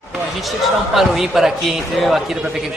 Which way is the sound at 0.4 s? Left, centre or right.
Centre.